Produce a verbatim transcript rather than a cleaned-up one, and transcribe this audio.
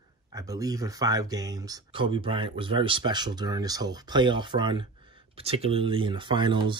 I believe in five games. Kobe Bryant was very special during this whole playoff run, particularly in the finals.